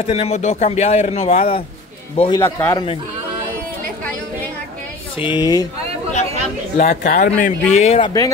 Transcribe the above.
Tenemos dos cambiadas y renovadas. Vos y la Carmen. Sí, les cayó bien aquello. Sí. La Carmen viera. Venga.